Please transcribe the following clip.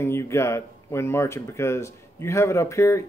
You got when marching, because you have it up here,